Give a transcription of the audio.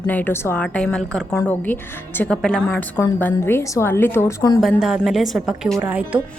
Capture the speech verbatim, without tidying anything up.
Night. So ಆ ಟೈಮಲ್ಲಿ ಕರ್ಕೊಂಡು ಹೋಗಿ ಚೆಕಪ್ ಎಲ್ಲ ಮಾಡಿಸ್ಕೊಂಡು ಬಂದ್ವಿ. ಸೊ ಅಲ್ಲಿ ತೋರಿಸ್ಕೊಂಡು ಬಂದಾದಮೇಲೆ ಸ್ವಲ್ಪ ಕ್ಯೂರ್ ಆಯಿತು.